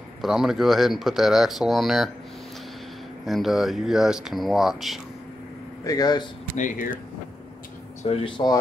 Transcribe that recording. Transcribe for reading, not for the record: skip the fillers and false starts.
But I'm going to go ahead and put that axle on there, and you guys can watch. Hey guys, Nate here. So as you saw,